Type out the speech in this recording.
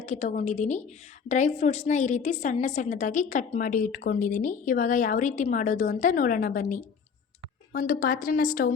ತೊಗೊಂಡಿದ್ದೀನಿ. ಡ್ರೈ ಫ್ರೂಟ್ಸ್ನ ಈ ರೀತಿ ಸಣ್ಣ ಸಣ್ಣದಾಗಿ ಕಟ್ ಮಾಡಿ ಇಟ್ಕೊಂಡಿದ್ದೀನಿ. ಇವಾಗ ಯಾವ ರೀತಿ ಮಾಡೋದು ಅಂತ ನೋಡೋಣ ಬನ್ನಿ. ಒಂದು ಪಾತ್ರೆನ ಸ್ಟವ್.